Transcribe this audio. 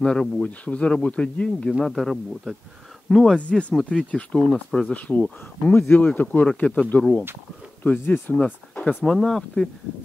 На работе. Чтобы заработать деньги, надо работать. Ну а здесь смотрите, что у нас произошло. Мы сделали такой ракетодром. То есть здесь у нас космонавты.